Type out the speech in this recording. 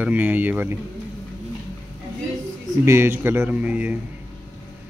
में है ये वाली, बेज कलर में ये।